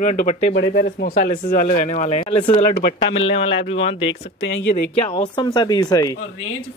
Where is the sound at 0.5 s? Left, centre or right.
Left.